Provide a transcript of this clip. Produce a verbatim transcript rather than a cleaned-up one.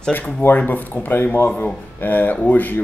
Você acha que o Warren Buffett comprar imóvel é, hoje?